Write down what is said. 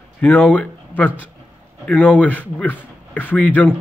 You know, but, you know, if we don't